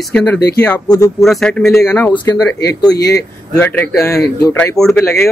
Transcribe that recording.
इसके अंदर देखिए आपको जो पूरा सेट मिलेगा ना, उसके अंदर एक तो ये जो है जो ट्राइपॉड पे लगेगा।